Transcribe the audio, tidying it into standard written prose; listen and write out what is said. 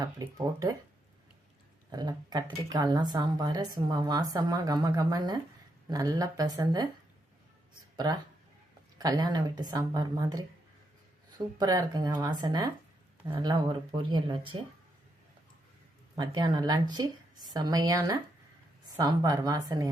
அப்படி போட்டு நல்லா கத்திரிக்காயெல்லாம் சாம்பார் சும்மா வாசமாக கம கமன்னு நல்லா பிசைந்து சூப்பராக கல்யாண வீட்டு சாம்பார் மாதிரி சூப்பராக இருக்குங்க வாசனை. நல்லா ஒரு பொரியல் வச்சு மத்தியானம் லஞ்சு செம்மையான சாம்பார் வாசனை.